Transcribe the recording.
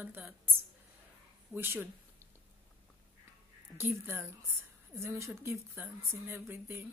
That we should give thanks. As in we should give thanks in everything.